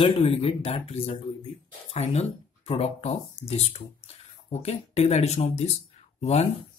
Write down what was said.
Result we will get, that result will be final product of these two. Okay, take the addition of this 1.